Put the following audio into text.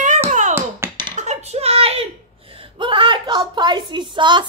Tarot. I'm trying, but I called Pisces sauce.